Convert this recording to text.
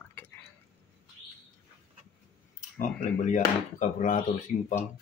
Oh, paling belian karburator simpang.